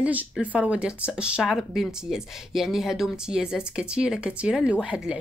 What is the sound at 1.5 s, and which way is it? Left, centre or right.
Speech, centre.